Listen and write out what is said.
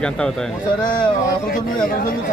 ఎంత అవుతాయి? సరే, అసలు సొమ్ము ఎదర సొమ్ము.